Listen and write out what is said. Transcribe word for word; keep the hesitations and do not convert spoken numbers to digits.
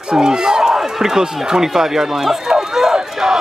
Pretty close to the twenty-five yard line.